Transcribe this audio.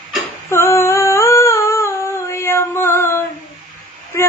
ও আমার।